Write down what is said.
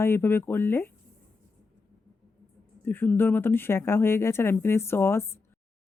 এভাবে করলে। তো সুন্দর মতন সেকা হয়ে গেছে। আর আমি এখানে সস।